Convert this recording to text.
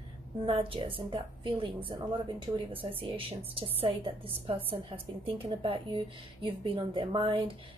Nudges and gut feelings and a lot of intuitive associations to say that this person has been thinking about you, you've been on their mind.